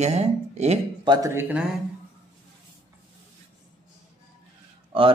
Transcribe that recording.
है, एक पत्र लिखना है। और।